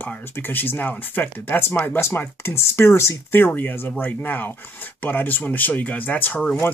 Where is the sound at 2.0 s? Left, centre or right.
Left.